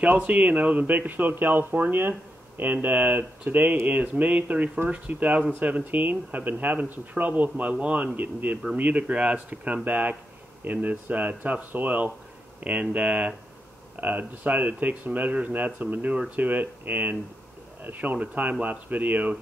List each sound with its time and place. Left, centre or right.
0.0 s a man's voice: right